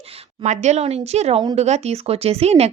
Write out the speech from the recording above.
మధ్యలో నుంచి రౌండ్గా తీసుకొచ్చేసి నెక్.